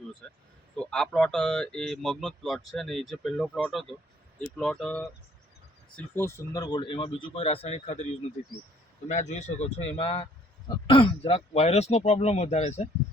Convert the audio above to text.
છે. તો આ પ્લોટ એ મગનો જ પ્લોટ છે અને એ જે પહેલો પ્લોટ હતો એ પ્લોટ સિલ્ફો સુંદર ગોલ્ડ, એમાં બીજું કોઈ રાસાયણિક ખાતર યુઝ નથી થયું. તમે આ જોઈ શકો છો, એમાં જરાક વાયરસનો પ્રોબ્લેમ વધારે છે.